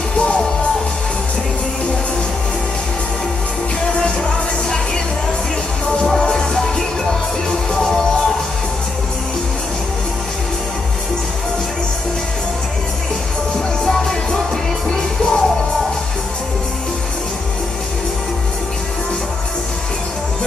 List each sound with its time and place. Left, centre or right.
4.0 s music: left
6.0 s music: centre
13.8 s music: centre